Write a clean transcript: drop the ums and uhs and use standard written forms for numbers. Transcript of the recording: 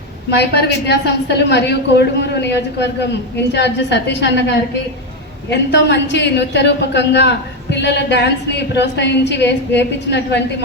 మైపర్ విద్యా సంస్థలు మరియు కోడుమూరు నియోజకవర్గం ఇన్ఛార్జ్ సతీష్ అన్న గారికి ఎంతో మంచి నృత్య రూపకంగా పిల్లల డ్యాన్స్ని ప్రోత్సహించి వేపించినటువంటి.